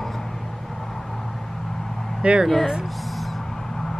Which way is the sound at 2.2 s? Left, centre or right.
Right.